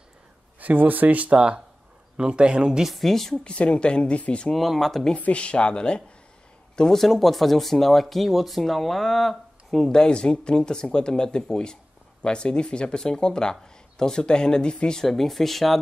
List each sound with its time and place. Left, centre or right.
0.6 s a man's voice: right; by 2.8 s centre
2.8 s speech: centre
3.4 s speech: left
4.5 s speech: centre
5.1 s speech: left
6.8 s speech: centre
15.0 s speech: centre